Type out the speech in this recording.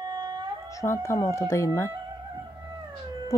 Şu an tam ortadayım ben.